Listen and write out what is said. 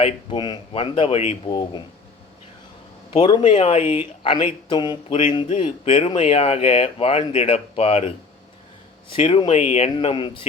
வாய்ப்பும் வந்த வழி போகும். பொறுமையாய் அனைத்தும் புரிந்து பெருமையாக வாழ்ந்திடப்பாரு. சிறுமை எண்ணம்.